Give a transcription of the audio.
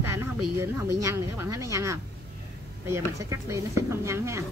Nó không bị nhăn này, các bạn thấy nó nhăn không? Bây giờ mình sẽ cắt đi, nó sẽ không nhăn ha.